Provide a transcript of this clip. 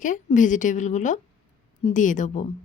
ভেজিটেবলগুলো দিয়ে দেবো।